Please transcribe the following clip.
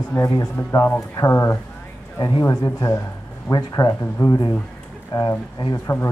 Nevius McDonald Kerr, and he was into witchcraft and voodoo, and he was from